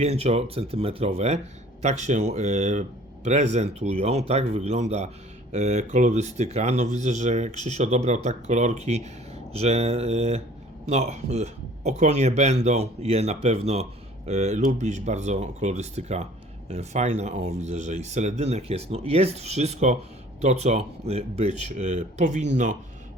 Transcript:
5 cm. Tak się prezentują, tak wygląda kolorystyka. No widzę, że Krzysio dobrał tak kolorki, że no, okonie będą je na pewno lubić. Bardzo kolorystyka fajna. O, widzę, że i seledynek jest. No, jest wszystko to, co być powinno.